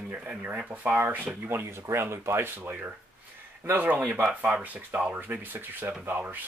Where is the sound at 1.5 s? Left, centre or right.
Right.